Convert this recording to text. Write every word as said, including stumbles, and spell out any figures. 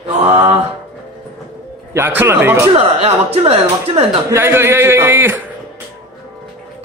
와. 야, 큰일 났네, 이거. 막 질러라. 야, 막 질러야 돼. 막 질러야 된다. 야, 이거, 이거, 이거, 이거.